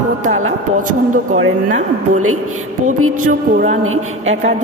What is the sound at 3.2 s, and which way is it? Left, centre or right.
Speech, right.